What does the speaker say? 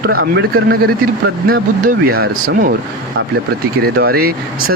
आंबेडकर नगर येथील प्रज्ञा बुद्ध विहार समोर आपल्या प्रतिक्रियेद्वारे.